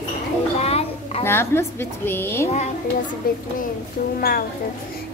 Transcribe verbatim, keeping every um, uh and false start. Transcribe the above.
جبال. Nablus between. Nablus between two mountains.